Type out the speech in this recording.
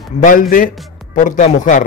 Balde portamojarra.